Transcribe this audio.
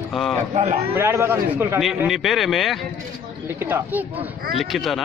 నీ పేరేమే? లిఖిత. లిఖితనా?